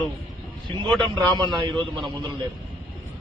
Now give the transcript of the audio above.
సింగోటం రామన్న ఈరోజు మన ముందులో లేరు.